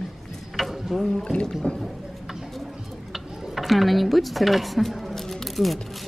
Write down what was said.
Ровненько легла. Она не будет стираться? Нет.